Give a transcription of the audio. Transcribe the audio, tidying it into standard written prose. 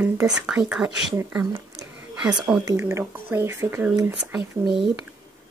And this clay collection has all the little clay figurines I've made.